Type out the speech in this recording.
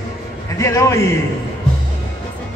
El día de hoy.